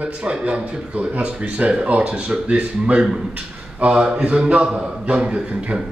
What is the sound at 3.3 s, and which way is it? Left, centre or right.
A man's voice, right.